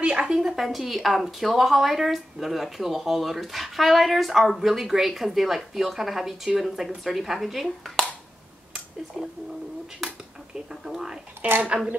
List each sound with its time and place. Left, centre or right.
0.0 s a sound: right
0.4 s a woman's voice: centre
7.6 s speech: centre
10.7 s speech: centre
11.4 s speech: right